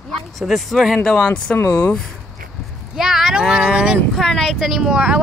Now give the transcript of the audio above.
So this is where Hinda wants to move. Yeah, I don't want to live in Crown Heights anymore. I